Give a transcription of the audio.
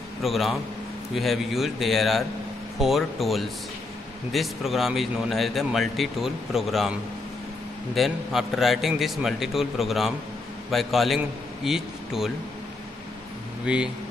Program we have used there are four tools. This program is known as the multi-tool program. Then after writing this multi-tool program, by calling each tool, we